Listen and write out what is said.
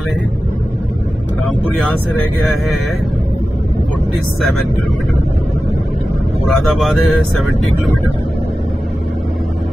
हैं। रामपुर यहाँ से रह गया है 47 किलोमीटर, मुरादाबाद है 70 किलोमीटर।